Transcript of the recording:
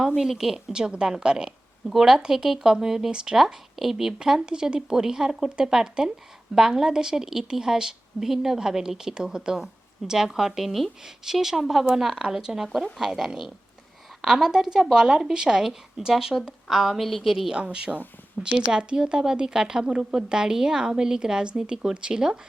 আওয়ামী লীগে যোগদান করে। গোড়া থেকেই কমিউনিস্টরা এই বিভ্রান্তি যদি পরিহার করতে পারতেন, বাংলাদেশের ইতিহাস ভিন্নভাবে লিখিত হতো। যা ঘটেনি সে সম্ভাবনা আলোচনা করে ফায়দা নেই। আমাদের যা বলার বিষয়, জাসদ আওয়ামী লীগেরই অংশ। যে জাতীয়তাবাদী কাঠামোর উপর দাঁড়িয়ে আওয়ামী লীগ রাজনীতি করছিল,